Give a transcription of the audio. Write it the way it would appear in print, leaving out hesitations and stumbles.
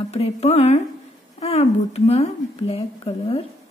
આપણે પણ આ બૂટમાં બ્લેક કલર.